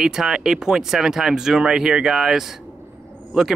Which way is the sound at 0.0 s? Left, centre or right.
Centre.